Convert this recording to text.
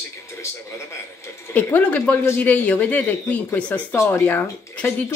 E quello che voglio dire io, vedete qui in questa storia c'è di tutto.